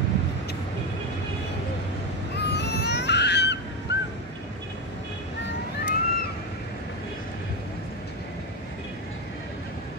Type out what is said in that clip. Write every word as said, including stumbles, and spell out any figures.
(no speech)